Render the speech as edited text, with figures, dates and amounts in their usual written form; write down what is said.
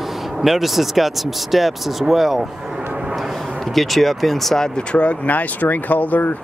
Notice it's got some steps as well to get you up inside the truck. Nice drink holder.